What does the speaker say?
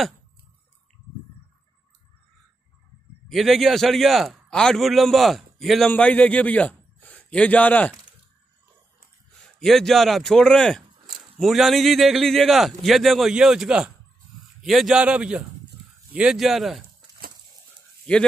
ये देखिए असरिया 8 फुट लंबा, ये लंबाई देखिए भैया, ये जा रहा है, ये जा रहा है, आप छोड़ रहे हैं। मूरजानी जी देख लीजिएगा, ये देखो ये उचका, ये जा रहा भैया, ये जा रहा है, ये।